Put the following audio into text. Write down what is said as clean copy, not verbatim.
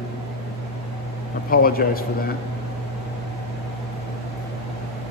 I apologize for that.